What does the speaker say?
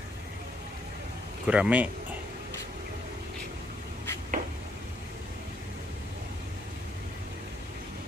Gurame.